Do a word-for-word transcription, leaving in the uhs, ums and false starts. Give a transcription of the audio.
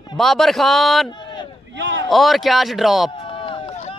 बाबर खान और catch drop.